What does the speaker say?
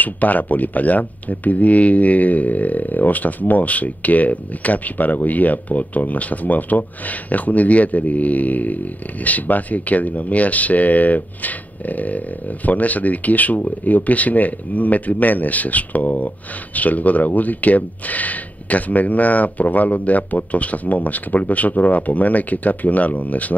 Σου πάρα πολύ παλιά, επειδή ο σταθμός και κάποιοι παραγωγοί από τον σταθμό αυτό έχουν ιδιαίτερη συμπάθεια και αδυναμία σε φωνές σαν τη δική σου, οι οποίες είναι μετρημένες στο ελληνικό τραγούδι και καθημερινά προβάλλονται από το σταθμό μας και πολύ περισσότερο από μένα και κάποιον άλλον.